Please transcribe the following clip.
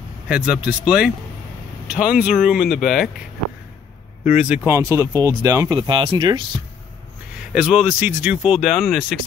Heads-up display. Tons of room in the back. There is a console that folds down for the passengers. As well, the seats do fold down in a 60.